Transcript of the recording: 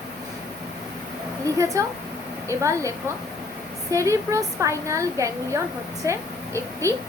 লিখেছ? এবার লেখো, cerebrospinal ganglion হচ্ছে একটি